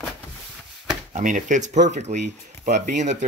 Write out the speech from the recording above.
I mean, it fits perfectly, but being that